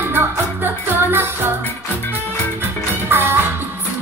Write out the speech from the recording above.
の男の子。あいつ。